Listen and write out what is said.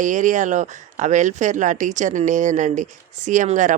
ఏరియాలో ఆ వెల్ఫేర్లో ఆ టీచర్ని నేనేనండి. సీఎం గారు.